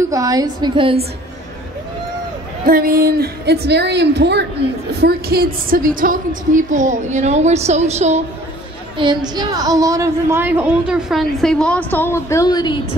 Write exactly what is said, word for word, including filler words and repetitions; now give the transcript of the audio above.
Guys, because I mean, it's very important for kids to be talking to people, you know, we're social. And yeah, a lot of my older friends, they lost all ability to.